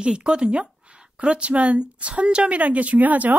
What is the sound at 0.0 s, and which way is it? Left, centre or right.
A woman's voice, right.